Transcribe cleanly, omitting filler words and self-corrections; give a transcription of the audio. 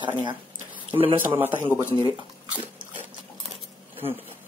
Caranya ya. Ini benar-benar sambal matah yang gue buat sendiri.